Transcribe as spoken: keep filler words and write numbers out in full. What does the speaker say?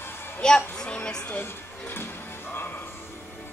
Yep, Samus did.